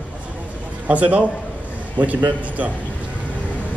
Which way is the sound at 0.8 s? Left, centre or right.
Right.